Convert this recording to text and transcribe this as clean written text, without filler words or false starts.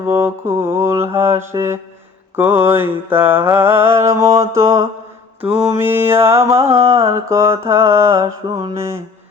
বকুল হাসে, কই তাহার মতো তুমি আমার কথা শুনে।